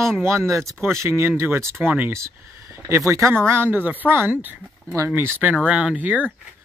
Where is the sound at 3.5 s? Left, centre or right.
Right.